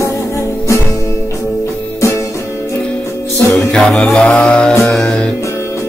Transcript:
Certain kind of light.